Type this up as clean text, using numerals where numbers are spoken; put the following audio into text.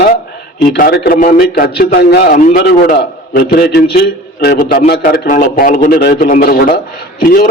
ఈ కార్యక్రమాన్ని ఖచ్చితంగా అందరూ కూడా వ్యతిరేకించి రేపు ధర్నా కార్యక్రమంలో పాల్గొని రైతులందరూ కూడా తీవ్ర.